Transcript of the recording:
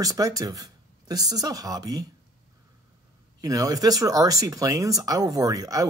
Perspective. This is a hobby. You know, if this were RC planes, I would